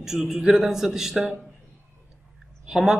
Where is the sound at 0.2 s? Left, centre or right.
Centre.